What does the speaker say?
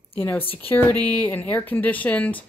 You know, security and air conditioned.